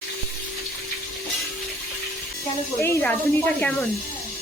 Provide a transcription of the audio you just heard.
এই রাঁধুনিটা কেমন?